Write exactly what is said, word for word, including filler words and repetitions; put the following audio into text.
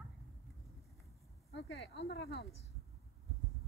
Oké, andere hand.